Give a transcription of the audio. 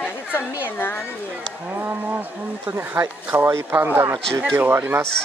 ああ、もう本当に、はい、可愛いパンダの中継終わります。